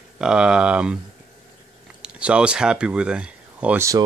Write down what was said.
So I was happy with it. Also,